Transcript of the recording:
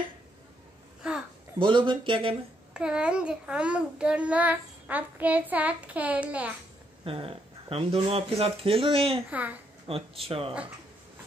हाँ। बोलो फिर क्या कहना है? फ्रेंड्स, हम दोनों आपके साथ खेल रहे हैं। हाँ, हम दोनों आपके साथ खेल रहे हैं। हाँ। अच्छा।